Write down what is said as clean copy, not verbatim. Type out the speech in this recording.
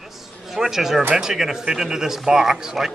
Switches are eventually going to fit into this box like